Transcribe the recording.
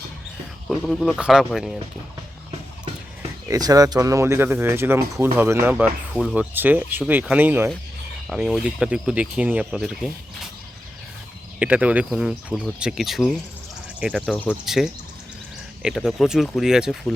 ফুলকপিগুলো খারাপ হয়নি আর কি। এছাড়া চন্দ্রমল্লিকাতে ভেবেছিলাম ফুল হবে না, বাট ফুল হচ্ছে। শুধু এখানেই নয়, আমি ওই দিকটাতে একটু দেখিয়ে নিই আপনাদেরকে। এটাতেও দেখুন ফুল হচ্ছে কিছু, এটাতেও হচ্ছে, এটাতেও প্রচুর কুড়ি আছে, ফুল।